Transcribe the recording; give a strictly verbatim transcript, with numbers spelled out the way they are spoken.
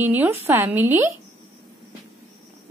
In your family?